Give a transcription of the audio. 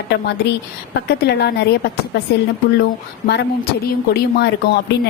மாதிரி பக்கத்துலலாம் நிறைய பச்சை பசேல்னு புல்லும் மரமும் செடியும் கொடியுமா இருக்கும் அப்படின்னு.